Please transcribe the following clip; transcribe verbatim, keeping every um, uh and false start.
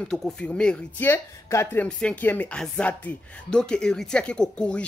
Toconfirme Héritier, quatrième, cinquième aza te. Donc Héritier ake kocorriger.